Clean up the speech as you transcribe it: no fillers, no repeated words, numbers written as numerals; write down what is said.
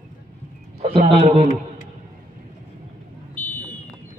शानदार गोल।